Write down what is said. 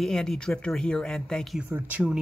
Andy Drifter here, and thank you for tuning.